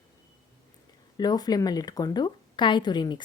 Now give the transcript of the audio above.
Low ಫ್ಲೇಮಲ್ಲಿ ಇಟ್ಕೊಂಡು ಕಾಯಿ ತುರಿ ಮಿಕ್ಸ್.